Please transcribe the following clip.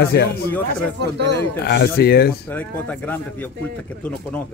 Gracias. Y yo te responderé, dice el Señor, y te Así es. mostraré cosas grandes y ocultas que tú no conoces.